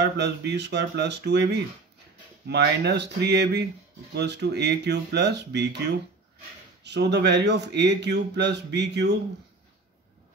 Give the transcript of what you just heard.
Plus b square plus 2ab minus 3ab equals to a cube plus b cube. So the value of a cube plus b cube.